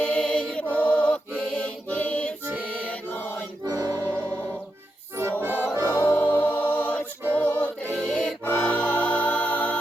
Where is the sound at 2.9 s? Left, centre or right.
Left.